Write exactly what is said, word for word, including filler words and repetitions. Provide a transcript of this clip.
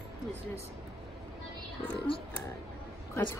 What is this? What is that? That's